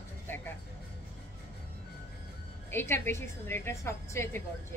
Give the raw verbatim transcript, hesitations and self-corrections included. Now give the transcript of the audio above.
টাকা। এইটা বেশি সুন্দর, এটা সবচেয়ে গর্জিয়াস।